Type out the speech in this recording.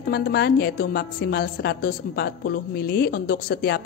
Teman-teman, yaitu maksimal 140 ml untuk setiap